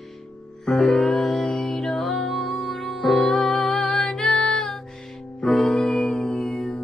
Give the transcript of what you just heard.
I don't wanna be.